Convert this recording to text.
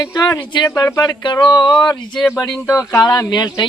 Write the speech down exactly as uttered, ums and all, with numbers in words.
તો રીચે બડબડ કરો, રીચે બળીને તો કાળા મેલ થઈ.